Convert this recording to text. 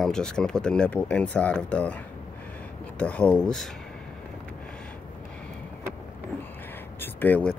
I'm just going to put the nipple inside of the hose. Just bear with